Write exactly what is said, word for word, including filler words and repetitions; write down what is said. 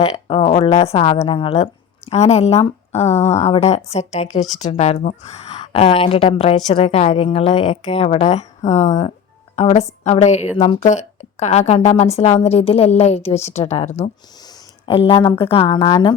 ഉള്ള സാധനങ്ങൾ, അങ്ങനെ എല്ലാം അവിടെ സെറ്റാക്കി വെച്ചിട്ടുണ്ടായിരുന്നു. അതിന്റെ ടെമ്പറേച്ചർ കാര്യങ്ങൾ ഒക്കെ അവിടെ അവിടെ അവിടെ നമുക്ക് കണ്ടാൽ മനസ്സിലാവുന്ന രീതിയിൽ എല്ലാം എഴുതി വെച്ചിട്ടുണ്ടായിരുന്നു. എല്ലാം നമുക്ക് കാണാനും.